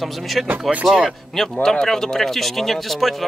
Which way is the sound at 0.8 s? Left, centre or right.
Centre.